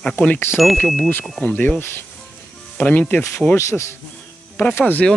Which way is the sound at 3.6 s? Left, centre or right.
Left.